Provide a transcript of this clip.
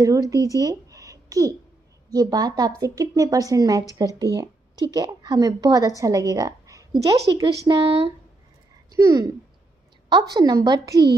ज़रूर दीजिए कि ये बात आपसे कितने परसेंट मैच करती है। ठीक है, हमें बहुत अच्छा लगेगा। जय श्री कृष्णा। Option number 3।